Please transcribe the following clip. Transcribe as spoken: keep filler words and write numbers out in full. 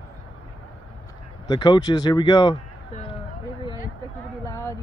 The coaches, here we go. So, Avery, I expect you to be loud.